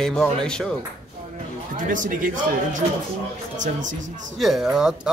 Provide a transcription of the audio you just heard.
Came out and they showed. Have you missed any games to injury before in 7 seasons? Yeah, I